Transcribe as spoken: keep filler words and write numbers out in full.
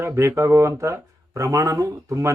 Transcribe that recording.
ಬೇಕಾಗುವಂಥ ಪ್ರಮಾಣನೂ ತುಂಬಾ.